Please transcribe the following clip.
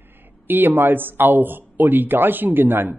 ehemals auch Oligarchen genannt.